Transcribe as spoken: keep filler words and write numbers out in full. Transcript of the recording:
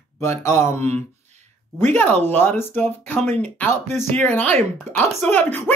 But, um, we got a lot of stuff coming out this year, and I am, I'm so happy. We